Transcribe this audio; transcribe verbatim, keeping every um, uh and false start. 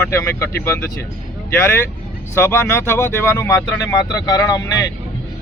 માટે અમે કટિબદ્ધ છે. ત્યારે સભા ન થવા દેવાનું માત્ર ને માત્ર કારણ અમને.